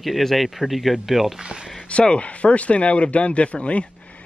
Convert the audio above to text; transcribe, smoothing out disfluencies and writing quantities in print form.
It is a pretty good build. So first thing I would have done differently.